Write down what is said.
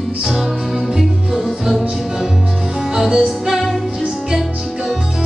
Some people float your boat, others they just get your goat.